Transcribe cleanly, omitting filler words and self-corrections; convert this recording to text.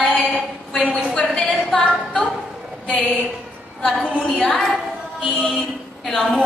Fue muy fuerte el impacto de la comunidad y el amor.